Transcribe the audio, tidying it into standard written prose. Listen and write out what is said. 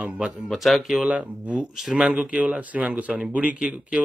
बच्चाको के होला, श्रीमानको के होला, श्रीमानको छ भने बुढी के।